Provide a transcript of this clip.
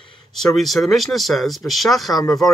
So the Mishnah says, B'shachar.